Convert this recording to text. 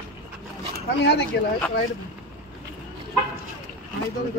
हम यहाँ देख गया राइट। हाँ, इधर।